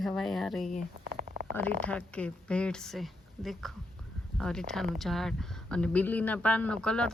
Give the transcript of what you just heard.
हवाएं आ रही है અરીઠા કે ભેડ છે. દેખો, અરીઠાનું ઝાડ અને બિલ્લીના પાનનો કલર.